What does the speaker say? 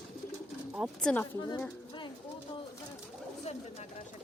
Obcy na filmie. W ręku to zaraz zęby nagrasz.